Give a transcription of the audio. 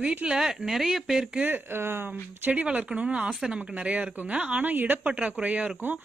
வீட்டில் நிறைய பேருக்கு செடி வளர்க்கணும்னு ஆசை நமக்கு நிறையா இருக்குங்க. ஆனால் இடப்பற்றாக்குறையாக இருக்கும்.